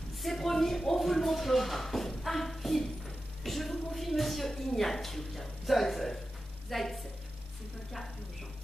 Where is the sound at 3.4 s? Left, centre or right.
Centre.